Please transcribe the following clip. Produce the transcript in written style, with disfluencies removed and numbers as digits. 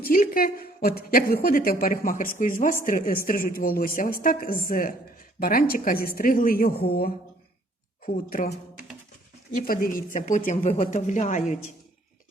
Тільки, от як ви ходите в парикмахерську і з вас стрижуть волосся, ось так з баранчика зістригли його хутро. І подивіться, потім виготовляють.